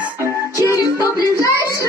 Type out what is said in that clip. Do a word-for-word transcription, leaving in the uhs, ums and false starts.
Через сто ближайших.